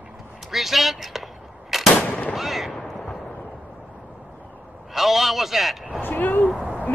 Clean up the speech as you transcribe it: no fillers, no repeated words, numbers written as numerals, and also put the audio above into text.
Present. Fire. How long was that? 2